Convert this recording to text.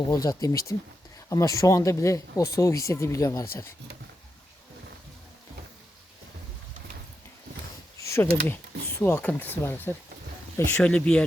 Olacak demiştim. Ama şu anda bile o soğuğu hissedebiliyorum arkadaşlar. Şurada bir su akıntısı var arkadaşlar. Ve şöyle bir yer.